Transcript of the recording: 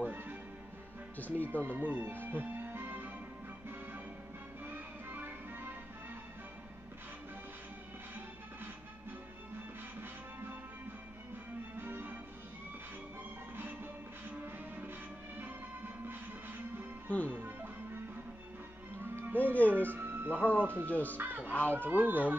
Work. Just need them to move. Thing is, Laharl can just plow through them.